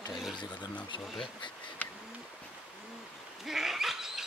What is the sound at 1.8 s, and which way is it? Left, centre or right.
Bird, left.